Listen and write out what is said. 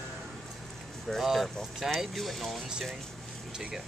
Very careful. Can I do what Nolan's doing and take it?